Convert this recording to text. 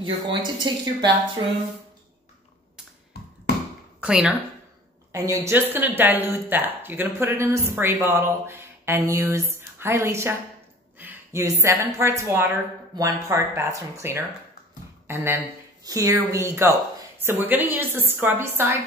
You're going to take your bathroom cleaner and you're just gonna dilute that. You're gonna put it in a spray bottle and use, hi Alicia, use 7 parts water, 1 part bathroom cleaner. And then here we go. So we're gonna use the scrubby side.